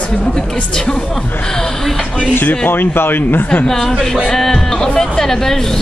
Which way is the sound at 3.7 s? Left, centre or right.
Centre.